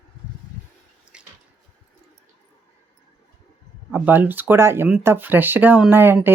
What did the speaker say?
ఆ బల్బ్స్ కూడా ఎంత ఫ్రెష్గా ఉన్నాయంటే.